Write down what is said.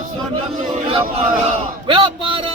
ವ್ಯಾಪಾರ.